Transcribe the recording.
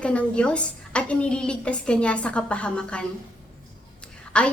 Ka ng Diyos at inililigtas ka niya sa kapahamakan. Ayon